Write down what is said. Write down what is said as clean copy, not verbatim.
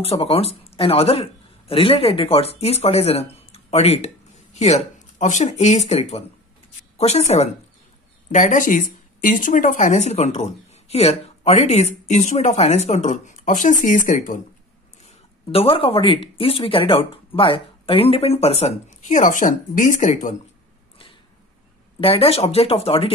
Books of accounts and other related records is called as an audit. Here option A is correct one. Question 7. Dash is instrument of financial control. Here audit is instrument of financial control. Option C is correct one. The work of audit is to be carried out by an independent person. Here option B is correct one. Dash object of the audit.